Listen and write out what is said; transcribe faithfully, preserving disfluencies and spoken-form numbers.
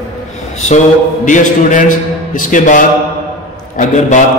So dear students, इसके बाद अगर बात।